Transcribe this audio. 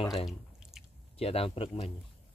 តែជាតាមព្រឹកមិញ។